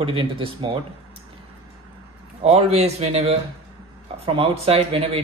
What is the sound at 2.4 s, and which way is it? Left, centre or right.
Speech, right.